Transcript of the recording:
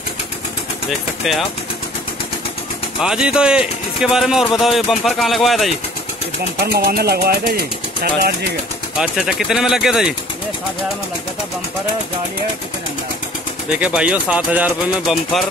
देख सकते हैं आप। हाँ जी, तो ये इसके बारे में और बताओ, ये बम्पर कहाँ लगवाया था जी? ये बम्पर मवाने लगवाए थे जी सरदार जी के। अच्छा, कितने में लग गया था जी? ये 7,000 में लग गया था। बम्पर है, जाली है, कितने अंदर। देखिए भाइयों, 7,000 रुपये में बम्पर।